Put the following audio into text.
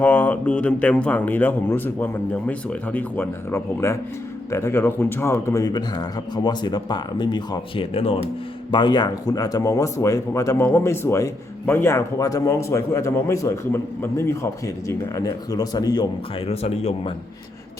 พอดูเต็มๆฝั่งนี้แล้วผมรู้สึกว่ามันยังไม่สวยเท่าที่ควรนะสำหรับผมนะ แต่ถ้าเกิดว่าคุณชอบก็ไม่มีปัญหาครับคำว่าศิลปะไม่มีขอบเขตแน่นอน บางอย่างคุณอาจจะมองว่าสวย ผมอาจจะมองว่าไม่สวย บางอย่างผมอาจจะมองสวย คุณอาจจะมองไม่สวยคือมันไม่มีขอบเขตจริงๆนะอันเนี้ยคือรสนิยมใครรสนิยมมัน